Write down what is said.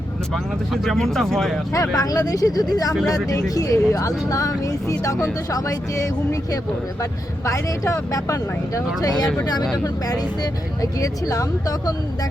বাংলাদেশে যেমনটা হয়। হ্যাঁ, বাংলাদেশে যদি আমরা দেখি আল্লাহ মেসি, তখন তো সবাই যে হুমড়ি খেয়ে পড়বে, বাট বাইরে এটা ব্যাপার না। এটা হচ্ছে এয়ারপোর্টে আমি যখন প্যারিসে গিয়েছিলাম তখন।